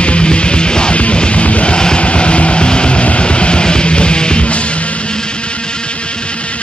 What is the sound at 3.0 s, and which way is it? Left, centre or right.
Music, left.